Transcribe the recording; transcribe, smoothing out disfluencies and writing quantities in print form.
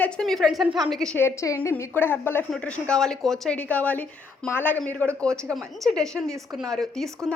నచ్చితే మీ friends and ఫ్యామిలీకి share చేయండి. మీకు కూడా herbal life nutrition కావాలి, కోచ్ ఐడి కావాలి, మాలాగా మీరు కూడా కోచ్గా మంచి డెసిషన్ తీసుకుందాం.